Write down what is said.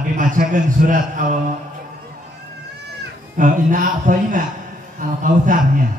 Macakeun surat Inna a'tayna Al-Kautsar nya.